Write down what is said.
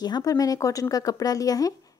यहाँ पर मैंने कॉटन का कपड़ा लिया है।